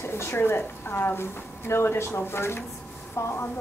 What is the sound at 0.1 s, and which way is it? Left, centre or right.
A woman's voice, left.